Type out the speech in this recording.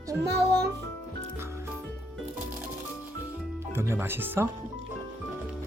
고마워. 연우야, 맛있어?